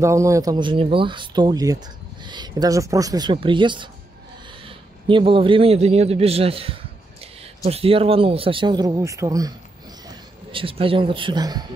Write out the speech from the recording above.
Давно я там уже не была, 100 лет. И даже в прошлый свой приезд не было времени до нее добежать. Потому что я рванула совсем в другую сторону. Сейчас пойдем вот сюда.